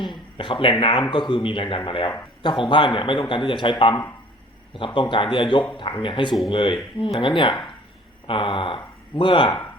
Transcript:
นะครับแหล่งน้ำก็คือมีแรงดันมาแล้ว เจ้าของบ้านเนี่ยไม่ต้องการที่จะใช้ปั๊ม นะครับต้องการที่จะยกถังเนี่ยให้สูงเลยดังนั้นเนี่ย เมื่อ